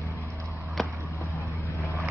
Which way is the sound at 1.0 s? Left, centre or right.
Left.